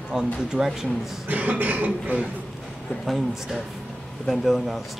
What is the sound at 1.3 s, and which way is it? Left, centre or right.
Speech, right.